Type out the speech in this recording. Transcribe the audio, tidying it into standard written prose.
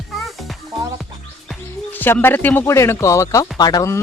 ചെമ്പരത്തിമ്മ കൂടെയാണ് കോവക്ക പടർന്ന്.